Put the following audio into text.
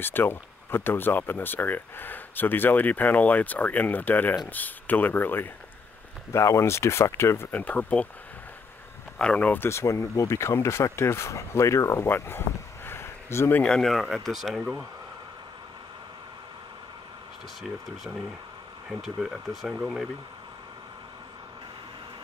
Still put those up in this area. So these LED panel lights are in the dead ends deliberately. That one's defective and purple. I don't know if this one will become defective later or what. Zooming in at this angle, just to see if there's any hint of it at this angle maybe.